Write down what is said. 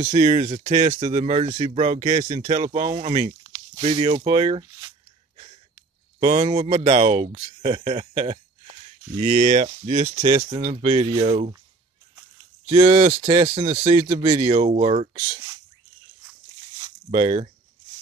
This here is a test of the emergency broadcasting telephone, I mean, video player. Fun with my dogs. Yeah, just testing the video. Just testing to see if the video works. Bear.